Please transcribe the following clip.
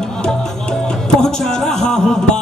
पहुंचा रहा हूं।